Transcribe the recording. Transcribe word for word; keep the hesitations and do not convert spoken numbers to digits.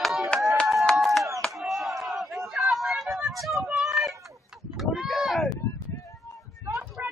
Good job, Landon. Let's go, boys! Do it again.